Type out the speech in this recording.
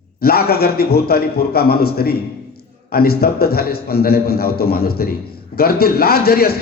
लाख गर्दी भोवताली पोरका माणूस तरी आणि स्तब्ध झाले स्पंदने पण धावतो माणूस तरी. गर्दी लाख जरी असली.